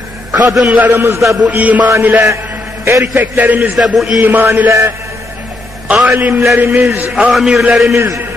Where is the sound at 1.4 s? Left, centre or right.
Centre.